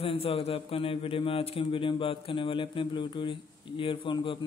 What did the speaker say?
Friends, स्वागत है आपका नए वीडियो में। आज के हम वीडियो में बात करने वाले हैं अपने ब्लूटूथ ईयरफोन को अपने।